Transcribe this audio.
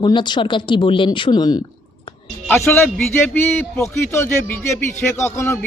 জগন্নাথ সরকার কি বললেন শুনুন। আসলে বিজেপি প্রকৃত যে বিজেপি, সে কখনো